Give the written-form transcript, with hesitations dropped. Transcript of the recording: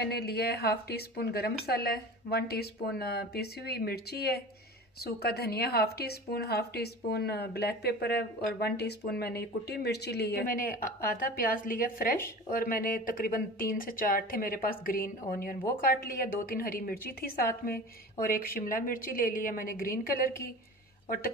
मैंने लिया है हाफ टी स्पून गरम मसाला है, 1 टीस्पून पीसी हुई मिर्ची है, सूखा धनिया half teaspoon, half teaspoon black pepper है और 1 टीस्पून मैंने कुटी मिर्ची ली है। मैंने आधा प्याज लिया फ्रेश और मैंने तकरीबन 3 से 4 थे मेरे पास ग्रीन ऑनियन, वो काट लिया। 2-3 हरी मिर्ची थी साथ में और एक शिमला मिर्ची ले लिया मैंने ग्रीन कलर की और।